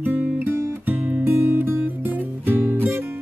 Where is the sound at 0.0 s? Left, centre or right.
Right.